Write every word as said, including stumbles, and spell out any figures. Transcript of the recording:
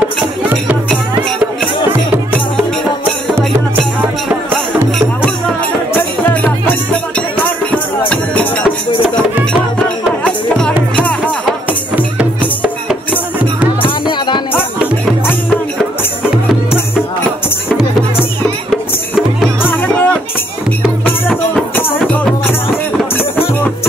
आधा ने आधा ने।